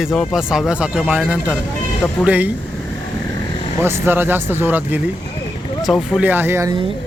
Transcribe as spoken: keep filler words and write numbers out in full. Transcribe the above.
जवळपास सहाव्या सातव्या माळ्यानंतर तर पुढेही बस जरा जास्त जोरात गेली. चौफुली आहे आणि.